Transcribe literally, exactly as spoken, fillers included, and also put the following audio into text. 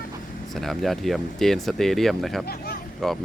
สนามหญ้าเทียมเจนสเตเดียมนะครับ ก็